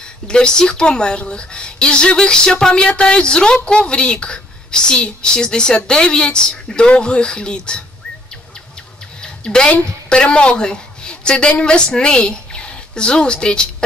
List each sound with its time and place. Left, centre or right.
0.3 s a woman's voice: centre
9.2 s a woman's voice: centre